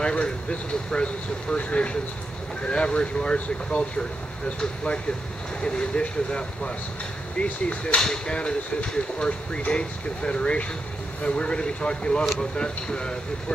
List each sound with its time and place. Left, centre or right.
0.0 s speech: left
5.6 s speech: left